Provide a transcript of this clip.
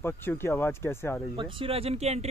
पक्षियों की आवाज़ कैसे आ रही है। पक्षी राजन की एंट्री।